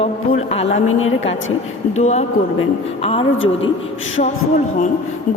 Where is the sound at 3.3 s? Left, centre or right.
Left.